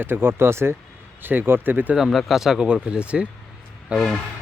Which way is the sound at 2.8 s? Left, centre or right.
Right.